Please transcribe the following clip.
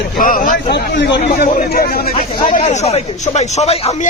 সবাই সবাই সবাই আমি।